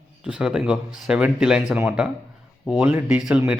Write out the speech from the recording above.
చూసారు కదా, ఇంకో 70 లైన్స్ అనమాట. Only digital meter.